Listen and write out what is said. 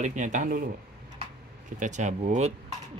Baliknya tahan dulu. Kita cabut.